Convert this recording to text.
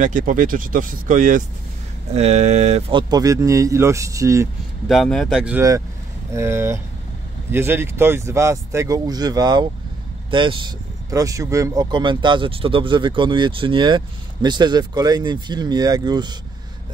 Jakie powietrze, czy to wszystko jest w odpowiedniej ilości dane. Także jeżeli ktoś z Was tego używał, też prosiłbym o komentarze, czy to dobrze wykonuje, czy nie. Myślę, że w kolejnym filmie, jak już